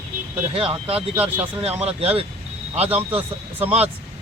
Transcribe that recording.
तर हे हक्काधिकार शासनाने आम्हाला द्यावेत. आज आमचा समाज.